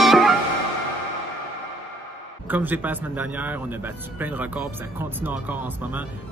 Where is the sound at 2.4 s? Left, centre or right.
Centre.